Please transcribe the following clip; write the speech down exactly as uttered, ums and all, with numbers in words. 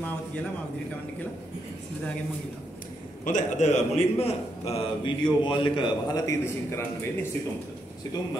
මාව තියලා මාව ඉදිරියට යවන්න කියලා සියලු දෙනාගෙන් මම ඉල්ලනවා. හොඳයි, අද මුලින්ම වීඩියෝ වෝල් එක වහලා තියෙන සිං කරන්න වෙන්නේ සිතුම්ට. සිතුම්.